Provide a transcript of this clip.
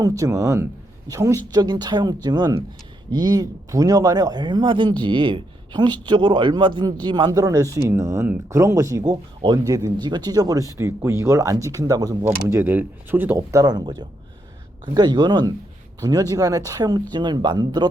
차용증은, 형식적인 차용증은 이 부녀 간에 얼마든지 형식적으로 얼마든지 만들어낼 수 있는 그런 것이고 언제든지 이거 찢어버릴 수도 있고 이걸 안 지킨다고 해서 뭐가 문제될 소지도 없다라는 거죠. 그러니까 이거는 부녀지간의 차용증을 만들었.